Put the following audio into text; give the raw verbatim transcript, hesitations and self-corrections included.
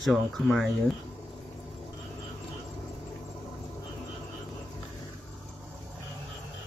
ចងខ្មែរយើង។